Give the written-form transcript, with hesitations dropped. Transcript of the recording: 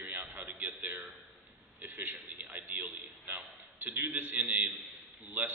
Out how to get there efficiently, ideally. Now, to do this in a less